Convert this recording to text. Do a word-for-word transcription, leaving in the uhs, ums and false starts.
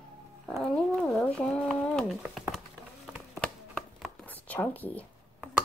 I need more lotion. It's chunky.